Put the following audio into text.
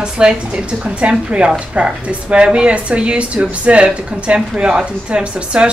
Translated into contemporary art practice, where we are so used to observe the contemporary art in terms of